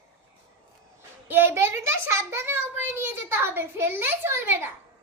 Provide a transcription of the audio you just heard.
এই বেলুনটা সাবধানে উপরে নিয়ে যেতে হবে, ফেললেই চলবে না।